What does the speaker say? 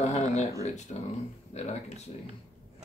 Behind that redstone that I can see.